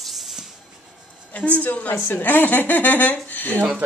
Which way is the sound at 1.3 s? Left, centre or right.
Left.